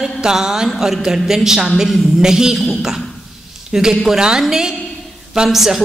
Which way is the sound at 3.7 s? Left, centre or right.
Centre.